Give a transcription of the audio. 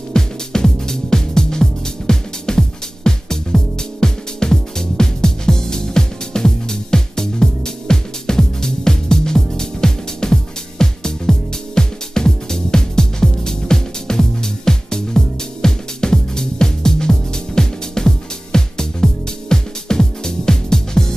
(no speech)